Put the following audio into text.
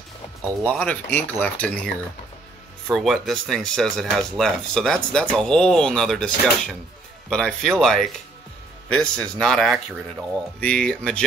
A lot of ink left in here for what this thing says it has left. So that's a whole nother discussion. But I feel like this is not accurate at all. The